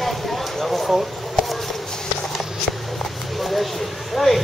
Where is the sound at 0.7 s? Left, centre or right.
Centre.